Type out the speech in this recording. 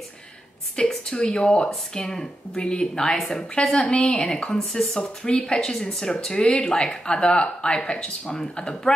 Sticks to your skin really nice and pleasantly, and it consists of 3 patches instead of 2 like other eye patches from other brands.